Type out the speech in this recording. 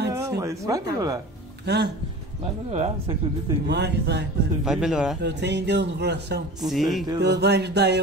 Não, mas vai melhorar. Hã? Vai melhorar, você acredita em Deus? Vai. Vai melhorar. Eu tenho Deus no coração. Com Sim. certeza. Deus vai ajudar eu.